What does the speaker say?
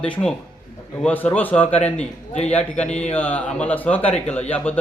देशमुख व सर्व सहकाऱ्यांनी जे या ठिकाणी आम्हाला सहकार्य केलं याबद्दल.